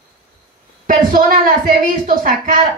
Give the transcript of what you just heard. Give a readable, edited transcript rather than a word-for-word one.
Personas las he visto sacar.